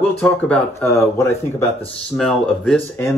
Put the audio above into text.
We'll talk about what I think about the smell of this and